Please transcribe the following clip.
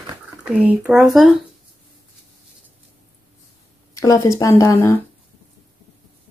The brother. I love his bandana.